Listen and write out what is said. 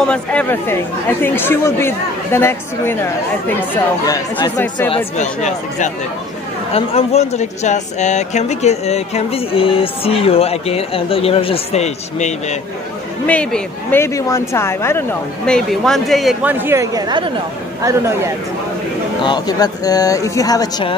Performance, everything. I think she will be the next winner. I think so. And she's my Yes, I think so as well. favorite for sure. Yes, exactly. I'm wondering just can we see you again on the Eurovision stage, maybe? Maybe one time. I don't know. Maybe one day, one here again. I don't know. I don't know yet. Okay, but if you have a chance.